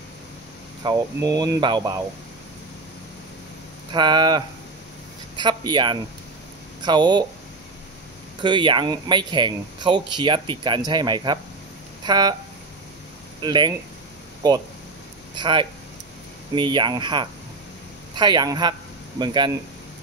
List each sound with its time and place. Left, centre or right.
0.8 s speech: centre
3.9 s speech: centre
8.4 s speech: centre
13.4 s speech: centre